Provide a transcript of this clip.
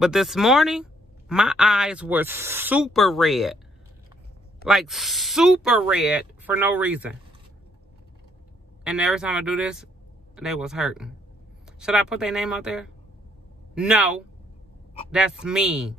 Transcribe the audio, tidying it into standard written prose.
But this morning, my eyes were super red. Like super red for no reason. And every time I do this, they was hurting. Should I put their name out there? No. That's me.